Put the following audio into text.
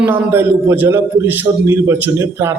নান্দাইল উপজেলা পরিষদ নির্বাচনে।